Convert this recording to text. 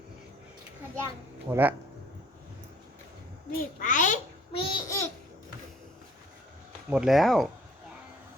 หมดยัง หมดแล้ว มีอีกไหมมีอีก หมดแล้ว ยัง